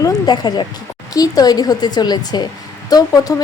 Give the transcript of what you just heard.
চলুন দেখা যাক কি তৈরি হতে চলেছে। তো প্রথমে।